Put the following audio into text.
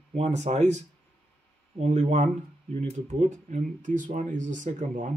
One size, only one you need to put, and this one is the second one.